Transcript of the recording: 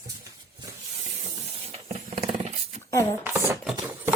Evet.